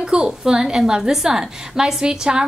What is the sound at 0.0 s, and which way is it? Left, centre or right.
A woman's voice, centre.